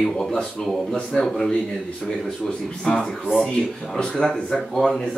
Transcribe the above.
Обласне управління лісових ресурсів, всіх цих хлопців, розказати закон,